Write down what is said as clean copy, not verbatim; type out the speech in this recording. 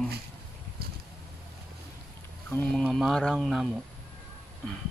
Ang mga marang namo.